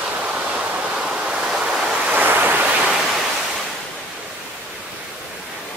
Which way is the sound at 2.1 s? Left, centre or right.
Right.